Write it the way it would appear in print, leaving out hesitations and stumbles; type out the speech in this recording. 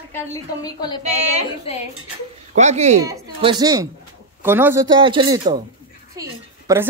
Carlito Mico le pegué, dice. Cuaqui, pues sí. ¿Conoce usted a Chelito? Sí.